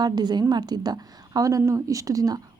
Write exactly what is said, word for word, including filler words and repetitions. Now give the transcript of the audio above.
Design ಮಾಡ್ತಿದ್ದ. ಅವನನ್ನು ಇಷ್ಟು ದಿನ.